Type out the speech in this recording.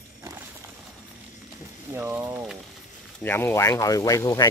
Vô. Dặm quạng hồi quay luôn hai.